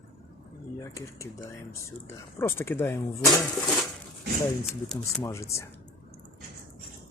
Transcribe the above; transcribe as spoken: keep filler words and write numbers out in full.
Якір кидаємо сюди. Просто кидаємо в вогонь, хай він собі там смажиться.